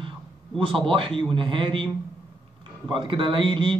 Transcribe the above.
وصباحي ونهاري وبعد كده ليلي.